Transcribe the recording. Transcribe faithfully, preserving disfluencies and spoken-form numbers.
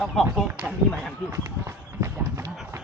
จ้าของพวกแซมมี่มาอย่างพี่ ยังนะ